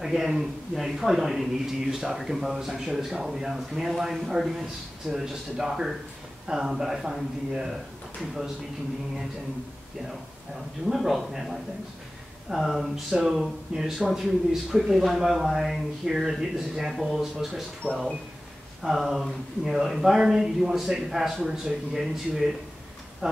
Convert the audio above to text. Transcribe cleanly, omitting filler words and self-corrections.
Again, you probably don't even need to use Docker Compose. I'm sure this can all be done with command line arguments to Docker. But I find the Compose to be convenient, and I don't need to remember all the command line things. So just going through these quickly line by line here, this example is Postgres 12. Environment, you do want to set your password so you can get into it.